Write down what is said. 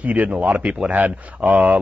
Heated, and a lot of people had had